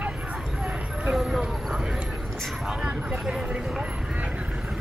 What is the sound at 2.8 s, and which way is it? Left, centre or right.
Speech, centre.